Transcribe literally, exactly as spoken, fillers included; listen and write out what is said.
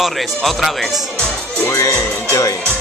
Torres, otra vez. Muy bien, enjoy.